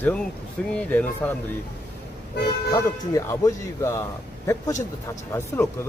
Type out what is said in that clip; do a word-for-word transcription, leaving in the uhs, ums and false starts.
정 구성이 되는 사람들이 어, 가족 중에 아버지가 백 퍼센트 다 잘할 수는 없거든.